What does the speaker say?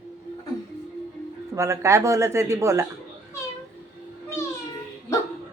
तुम्हाला काय बोलायचं आहे ते बोला.